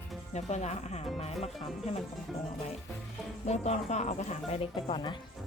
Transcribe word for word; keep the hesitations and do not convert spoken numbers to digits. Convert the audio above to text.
เดี๋ยวเฟิร์นจะหาไม้มาค้ำให้มันตรงๆเอาไว้ เบื้องต้นก็เอากระถางใบเล็กไปก่อนนะ